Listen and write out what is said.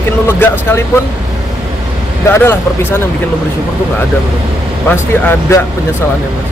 Bikin lu lega sekalipun, nggak ada lah perpisahan yang bikin lu bersyukur tuh nggak ada menurut gue. Pasti ada penyesalannya, Mas.